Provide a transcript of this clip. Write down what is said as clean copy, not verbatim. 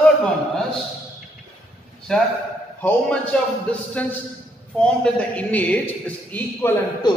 Third one is, sir, how much of distance formed in the image is equivalent to